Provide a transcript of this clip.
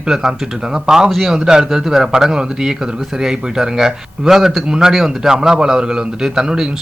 காமிச்சிட்டு இருக்காங்க. பாவிஜய் வந்துட்டு அடுத்தடுத்து வேற படங்கள் வந்துட்டு இயக்கத்திற்கு சரியாகி போயிட்டாருங்க. விவாகரத்துக்கு முன்னாடியே வந்துட்டு அமலாபால் அவர்கள் வந்துட்டு தன்னுடைய